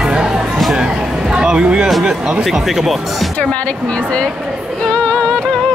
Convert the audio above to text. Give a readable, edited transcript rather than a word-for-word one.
Okay. Oh, we got other stuff. Pick a box. Dramatic music.